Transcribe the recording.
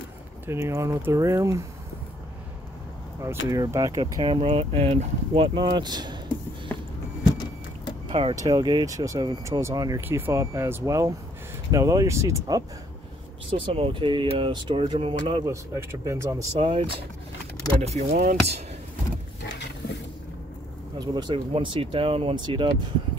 Continuing on with the rear, obviously your backup camera and whatnot. Power tailgate. You also have controls on your key fob as well. Now with all your seats up, still some okay storage room and whatnot with extra bins on the sides. Then if you want, that's what it looks like with one seat down, one seat up.